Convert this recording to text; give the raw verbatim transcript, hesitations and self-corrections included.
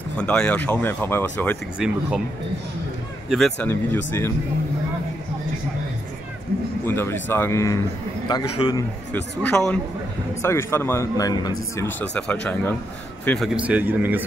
Von daher schauen wir einfach mal, was wir heute gesehen bekommen. Ihr werdet es ja in den Videos sehen. Und da würde ich sagen, Dankeschön fürs Zuschauen. Ich zeige euch gerade mal, nein, man sieht es hier nicht, das ist der falsche Eingang. Auf jeden Fall gibt es hier jede Menge